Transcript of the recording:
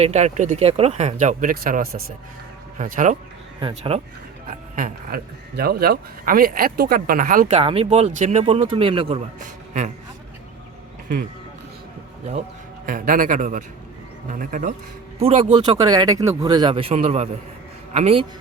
এটা একটু এদিকে করো। হ্যাঁ যাও, ব্রেক ছাড়ো আস্তে আস্তে। হ্যাঁ ছাড়ো, হ্যাঁ ছাড়ো, হ্যাঁ আর যাও যাও। আমি এত কাটবা না, হালকা। আমি বল যেমনে বলবো তুমি এমনি করবা। হ্যাঁ যাও। হ্যাঁ ডানে কাটো, এবার ডানে কাটো। পুরো গোল চক্করে গাড়িটা কিন্তু ঘুরে যাবে সুন্দরভাবে। আমি।